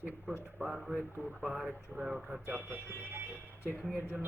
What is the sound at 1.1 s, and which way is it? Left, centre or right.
Speech, right.